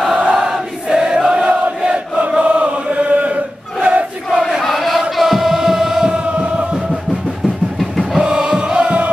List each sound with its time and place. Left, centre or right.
0.2 s crowd: right
0.5 s choir: centre
2.1 s chant: right
4.4 s chant: centre
5.1 s music: centre
6.1 s chant: right
8.2 s music: centre